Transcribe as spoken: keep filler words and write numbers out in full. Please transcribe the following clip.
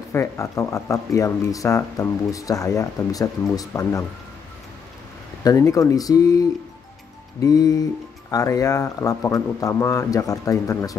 V atau atap yang bisa tembus cahaya atau bisa tembus pandang. Dan ini kondisi di area lapangan utama Jakarta International.